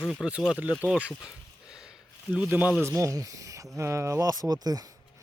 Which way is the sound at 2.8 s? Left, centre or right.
Right.